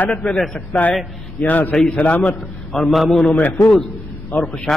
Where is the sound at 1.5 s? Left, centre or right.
Left.